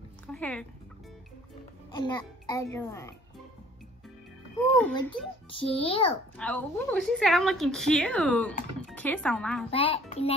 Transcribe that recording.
Go ahead. And the other one. Ooh, looking cute. Oh, she said I'm looking cute. Kids don't lie. But